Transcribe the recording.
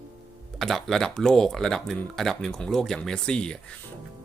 ระดับโลกระดับหนึ่งของโลกอย่างเมสซี่